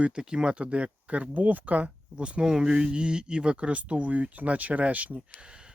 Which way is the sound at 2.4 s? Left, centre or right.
Centre.